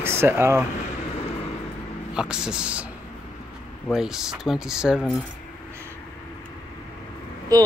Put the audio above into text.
XCR Access Race 27.